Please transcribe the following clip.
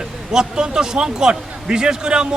অত্যন্ত সংকট, বিশেষ করে।